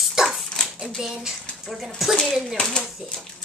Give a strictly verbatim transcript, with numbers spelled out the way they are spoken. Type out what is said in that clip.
Stuff, and then we're gonna put it in there with it.